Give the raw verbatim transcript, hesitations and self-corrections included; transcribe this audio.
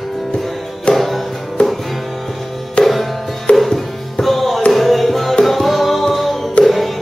ไม่อยากคุย ก็เลยมาร้องเพลง